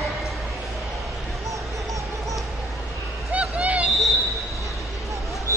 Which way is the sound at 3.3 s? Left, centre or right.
Right.